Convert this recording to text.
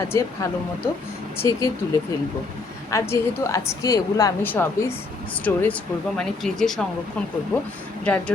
ভালো মতো ছেঁকে তুলে ফেলবো। আর যেহেতু আজকে এগুলো আমি সবই স্টোরেজ করব, মানে ফ্রিজে সংরক্ষণ করব, যার জন্য।